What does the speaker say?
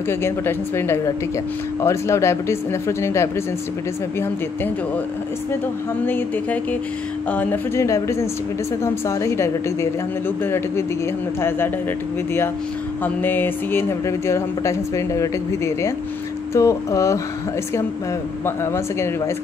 कि again potassium sparing diuretic है। और इसके अलावा diabetes, nephrogenic diabetes insipidus में भी हम देते हैं। जो इसमें तो हमने ये देखा है कि nephrogenic diabetes insipidus में तो हम सारे ही डायूरेटिक दे रहे हैं। हमने लूप डायूरेटिक भी दिए, हमने थायजाइड डायूरेटिक भी दिया, हमने CA inhibitor भी दिया और हम potassium sparing diuretic भी दे रहे हैं। तो इसके हम once again revise.